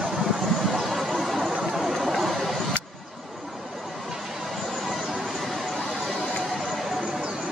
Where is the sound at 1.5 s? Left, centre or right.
Centre.